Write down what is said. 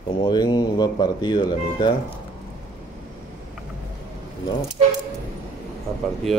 Como ven, lo ha partido la mitad, ¿no? Ha partido.